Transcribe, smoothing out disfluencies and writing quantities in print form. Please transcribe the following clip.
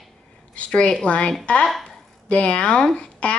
Straight line up, down,